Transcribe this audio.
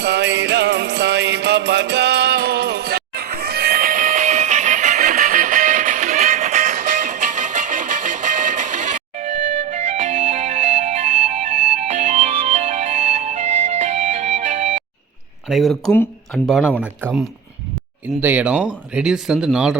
Sai Ram Sai Baba गाओ। அனைவருக்கும் அன்பான வணக்கம். இந்த இடம் ரெட்ஹில்ஸ்லேருந்து 4.5.